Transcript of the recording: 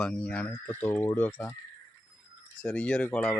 ഭംഗിയാണ്. ഇപ്പോൾ തോടുമൊക്കെ ചെറിയൊരു കുളം.